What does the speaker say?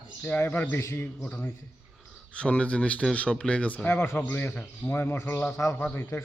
এবার বেশি ঘটনা হয়েছে। স্বর্ণের জিনিস টিনিস সব লেগে গেছে? এবার সব লই আছে, ময় মশলা চাল ফাত হইতে।